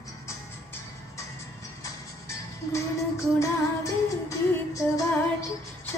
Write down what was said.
गुणगुणावे गीत वाटे.